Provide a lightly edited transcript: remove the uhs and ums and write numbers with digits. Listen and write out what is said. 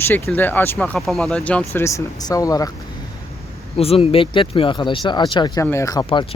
Şekilde açma kapamada cam süresini kısa olarak uzun bekletmiyor arkadaşlar. Açarken veya kaparken.